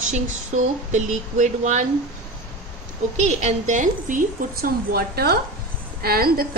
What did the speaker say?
Soap, the liquid one. Okay, and then we put some water and the